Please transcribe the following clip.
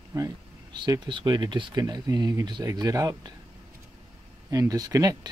Right, safest way to disconnect, and you can just exit out and disconnect.